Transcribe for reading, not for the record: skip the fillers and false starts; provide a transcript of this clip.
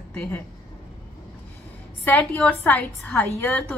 सकते हैं। Set your sights higher, तो।